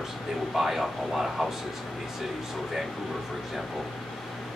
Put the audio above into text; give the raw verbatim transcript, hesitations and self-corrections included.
They will buy up a lot of houses in these cities. So Vancouver, for example,